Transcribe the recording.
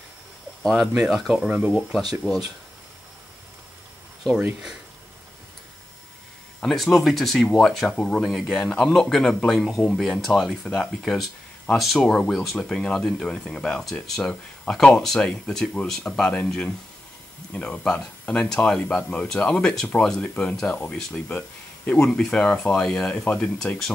I admit I can't remember what class it was. Sorry. And it's lovely to see Whitechapel running again. I'm not going to blame Hornby entirely for that because I saw her wheel slipping and I didn't do anything about it. So I can't say that it was a bad engine, you know, an entirely bad motor. I'm a bit surprised that it burnt out, obviously, but it wouldn't be fair if I didn't take some